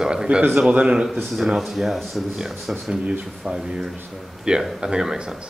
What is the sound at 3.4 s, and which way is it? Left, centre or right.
A man's voice, right.